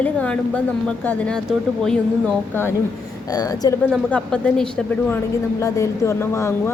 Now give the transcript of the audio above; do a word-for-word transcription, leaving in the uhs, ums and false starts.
കാണുമ്പോൾ നമുക്ക് അതിനകത്തോട്ട് പോയി ഒന്ന് നോക്കാനും, ചിലപ്പോൾ നമുക്ക് അപ്പം തന്നെ ഇഷ്ടപ്പെടുവാണെങ്കിൽ നമ്മൾ അതിലത്തെ ഒരെണ്ണം വാങ്ങുക.